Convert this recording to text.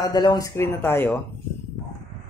Dalawang screen na tayo.